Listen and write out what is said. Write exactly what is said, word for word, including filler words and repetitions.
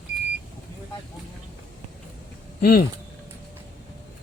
อืม